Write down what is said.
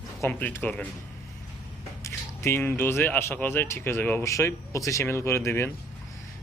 Complete করবেন। 3 ডোজে আশা করা যায় ঠিক হয়ে যাবে। অবশ্যই 25 ml করে দেবেন।